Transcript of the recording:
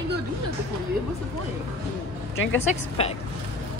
Ain't gonna do nothing for you. What's the point? Drink a six pack.